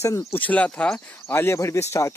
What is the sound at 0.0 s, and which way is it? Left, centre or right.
Speech, left.